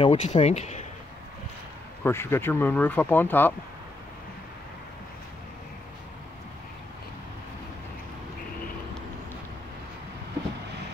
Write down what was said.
Know what you think. Of course, you've got your moonroof up on top.